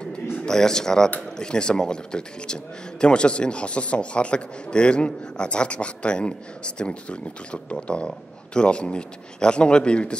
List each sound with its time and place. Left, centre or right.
0.5 s speech: centre